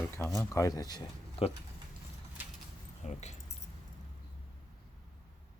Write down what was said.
이렇게 하면 가이드 해체 끝. 이렇게.